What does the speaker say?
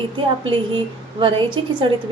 इथे आपली ही वरईची खिचडी तुम्ही.